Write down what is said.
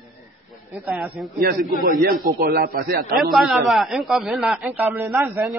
Nka ya sin. Nya si ko yɛn koko la parce que a ka. Nka na ba nka bi na nka mle na zeni.